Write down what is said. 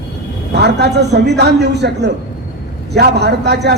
भारताचं संविधान देऊ शकलं, ज्या भारताच्या.